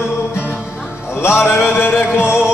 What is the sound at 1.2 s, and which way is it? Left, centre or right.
Music, left.